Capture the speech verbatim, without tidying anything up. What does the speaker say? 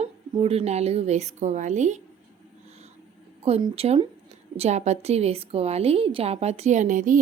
మూడు నాలుగు వేసుకోవాలి. కొంచెం జాపత్రి వేసుకోవాలి. జాపత్రి అనేది.